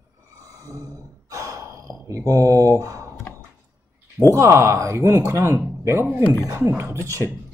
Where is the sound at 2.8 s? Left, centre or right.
Right.